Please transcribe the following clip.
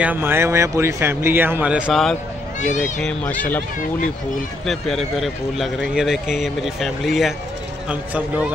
हम आए हुए हैं, पूरी फैमिली है हमारे साथ। ये देखें माशाल्लाह फूल ही फूल, कितने प्यारे प्यारे फूल लग रहे हैं। ये देखें, ये मेरी फैमिली है, हम सब लोग।